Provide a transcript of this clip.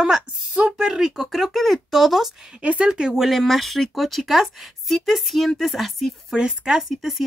Súper rico. Creo que de todos es el que huele más rico, chicas. Si te sientes así fresca, si te sientes.